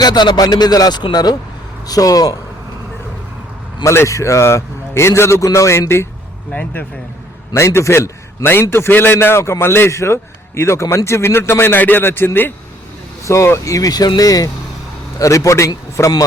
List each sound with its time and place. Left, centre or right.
0.0 s speech: left
1.9 s speech: left
3.8 s a man's voice: left
6.5 s a man's voice: centre
7.5 s a man's voice: left
8.7 s a man's voice: left